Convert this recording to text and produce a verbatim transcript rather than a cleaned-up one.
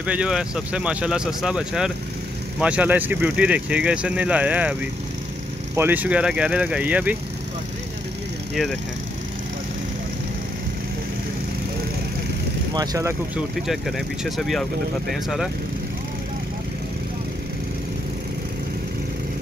पे जो है सबसे माशाल्लाह सस्ता बछड़ा, माशाल्लाह इसकी ब्यूटी देखिएगा, इसे नहीं लाया है अभी, पॉलिश वगैरह गहरे लगाई है अभी। ये देखें माशाल्लाह खूबसूरती चेक करें, पीछे से भी आपको दिखाते हैं सारा।